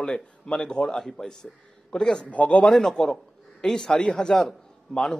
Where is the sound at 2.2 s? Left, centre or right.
Left.